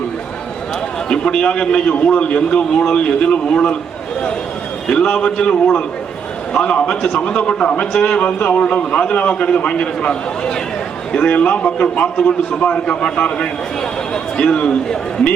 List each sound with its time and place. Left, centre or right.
1.1 s a man's voice: centre
4.9 s a man's voice: centre